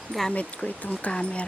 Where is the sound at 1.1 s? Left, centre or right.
Left.